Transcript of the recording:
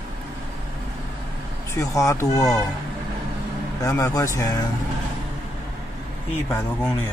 去花都哦，200块钱，100多公里。